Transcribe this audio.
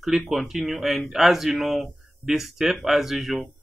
Click continue, and as you know, this step as usual.